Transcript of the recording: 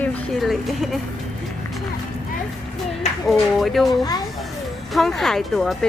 มชิลิ โอ้ยดู ห้องขายตั๋วเป็น